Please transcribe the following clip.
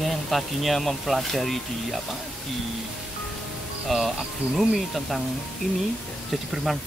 Yang tadinya mempelajari di agronomi tentang ini jadi bermanfaat.